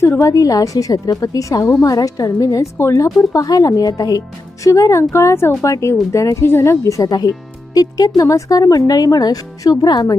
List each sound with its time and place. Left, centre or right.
0.2 s a woman's voice: left
2.7 s speech: left
3.4 s a woman's voice: left
4.6 s speech: left
6.3 s a woman's voice: left